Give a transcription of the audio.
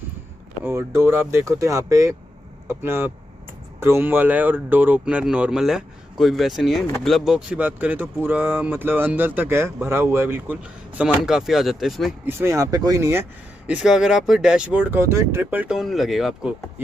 और डोर आप देखो तो यहाँ पे अपना क्रोम वाला है और door opener normal है, कोई भी वैसे नहीं है। ग्लव बॉक्स की बात करें तो पूरा मतलब अंदर तक है, भरा हुआ है बिल्कुल, सामान काफ़ी आ जाता है इसमें। इसमें यहाँ पे कोई नहीं है। इसका अगर आप डैशबोर्ड का हो तो ट्रिपल टोन लगेगा आपको।